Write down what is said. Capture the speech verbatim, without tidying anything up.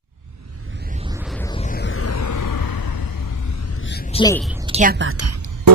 Play, Kya Baat Hai.